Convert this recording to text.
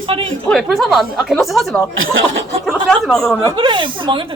할인. 애플 사면 안 돼. 아, 갤럭시 사지 마. 갤럭시 하지 마, 그러면. 그래, 애플 망했다.